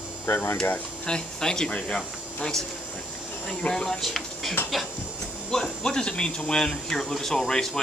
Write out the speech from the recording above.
Great run, guys. Hey, thank you. There you go. Thanks. Thank you very much. Yeah. What does it mean to win here at Lucas Oil Raceway?